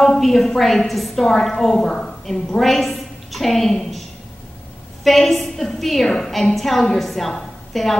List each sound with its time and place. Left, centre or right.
0.0 s a woman's voice: centre
5.0 s a woman's voice: centre
6.0 s a woman's voice: centre
6.5 s a woman's voice: centre